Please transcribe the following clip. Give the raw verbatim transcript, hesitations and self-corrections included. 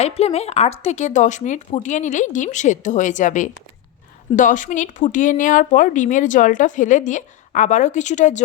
High ফ্লেমে আট থেকে দশ মিনিট ফুটিয়ে নিলেই ডিম সেদ্ধ হয়ে যাবে। দশ মিনিট ফুটিয়ে নেওয়ার পর ডিমের জলটা ফেলে দিয়ে আবারও কিছুটা।